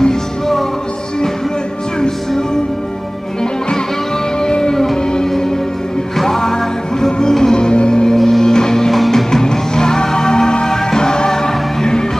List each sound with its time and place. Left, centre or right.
0.0 s music: centre
2.0 s music: centre
4.4 s music: centre
8.9 s music: centre
9.3 s music: centre